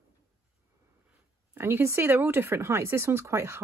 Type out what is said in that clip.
And you can see they're all different heights. This one's quite